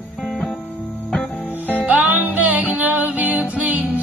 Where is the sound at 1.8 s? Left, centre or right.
Right.